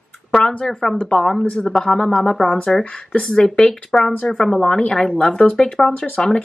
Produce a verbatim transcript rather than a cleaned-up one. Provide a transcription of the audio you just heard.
Bronzer from The Balm. This is the Bahama Mama bronzer. This is a baked bronzer from Milani, and I love those baked bronzers, so I'm gonna